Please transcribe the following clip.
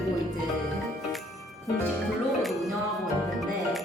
그리고 이제 공식 블로그도 운영하고 있는데.